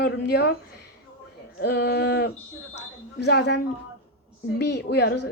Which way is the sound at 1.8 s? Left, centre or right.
Left.